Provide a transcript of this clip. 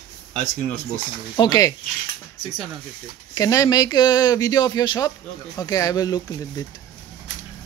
Ice cream boss. Okay. 650. Can I make a video of your shop? Okay. Okay, I will look a little bit.